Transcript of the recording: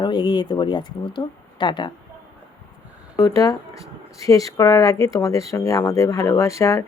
এগিয়ে যেতে পারি। আজকের মতো টাটা। ওটা শেষ করার আগে তোমাদের সঙ্গে আমাদের ভালোবাসার।